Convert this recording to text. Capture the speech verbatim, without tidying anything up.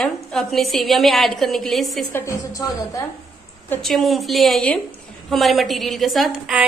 अपने सेविया में ऐड करने के लिए, इससे इसका टेस्ट अच्छा हो जाता है। कच्चे मूंगफली हैं ये हमारे मटेरियल के साथ। एंड।